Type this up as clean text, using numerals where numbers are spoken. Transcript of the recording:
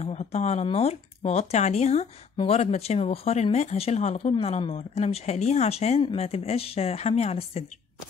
واحطها على النار واغطي عليها. مجرد ما تشم بخار الماء هشيلها على طول من على النار، أنا مش هقليها عشان ما تبقاش حامية على الصدر.